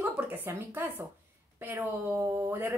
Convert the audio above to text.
Porque sea mi caso, pero de